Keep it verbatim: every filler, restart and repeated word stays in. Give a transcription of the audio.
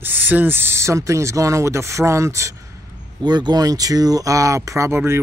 Since something is going on with the front, we're going to uh, probably